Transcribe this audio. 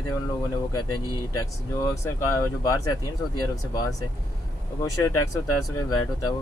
थे उन लोगों ने, वो कहते हैं जी टैक्स जो अक्सर जो बाहर से आती है ना सऊदी अरब से बाहर से, तो कुछ टैक्स होता है, उसमें वैट होता है, वो।